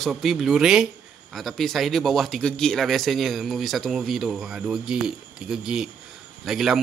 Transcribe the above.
Shopee Blu-ray. Tapi saiz dia bawah 3 gig lah biasanya movie, satu movie tu. 2 gig, 3 gig. Lagi lama.